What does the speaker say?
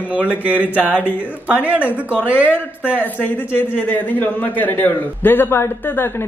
മുകളിൽ കയറി ചാടി പണിയാണ് ഇത്. കുറേ ചെയ്ത് ചെയ്ത് ചെയ്ത് ഏതെങ്കിലും ഒന്നൊക്കെ റെഡി ആവുള്ളൂ. അപ്പൊ അടുത്ത ഇതാക്കണ.